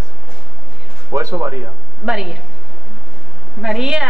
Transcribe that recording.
¿O eso varía? Varía. Varía.